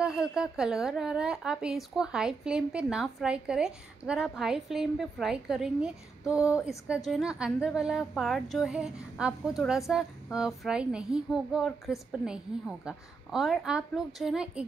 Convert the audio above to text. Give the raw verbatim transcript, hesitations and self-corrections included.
हल्का कलर आ रहा है। आप इसको हाई फ्लेम पे ना फ्राई करें। अगर आप हाई फ्लेम पे फ्राई करेंगे तो इसका जो है ना अंदर वाला पार्ट जो है आपको थोड़ा सा फ्राई नहीं होगा और क्रिस्प नहीं होगा। और आप लोग जो है ना।